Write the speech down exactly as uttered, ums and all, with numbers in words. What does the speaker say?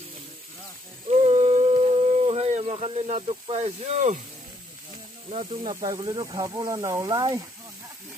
Oh, hey, makan na tuk paisu. Na tuk na pai gule খাবো না ওলাই।